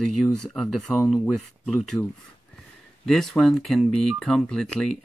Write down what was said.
The use of the phone with Bluetooth. This one can be completely